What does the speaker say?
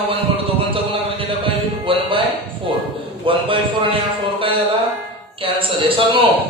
1 bye दोघांचा गुणाकार केला काय होईल? 1 by 4. 1 by 4 आणि हा फोर काय झाला? Cancel. Yes or no?